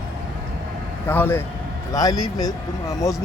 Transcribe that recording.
তাহলে লাইলি মজনু।